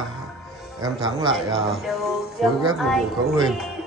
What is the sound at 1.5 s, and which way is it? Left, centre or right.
Speech, centre.